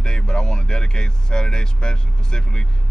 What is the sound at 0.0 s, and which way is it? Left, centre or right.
Speech, left.